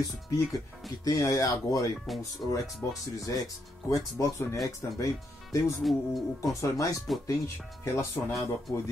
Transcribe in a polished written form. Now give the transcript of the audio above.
Pica, que tem agora aí com o Xbox Series X, com o Xbox One X também, tem o console mais potente relacionado a poder.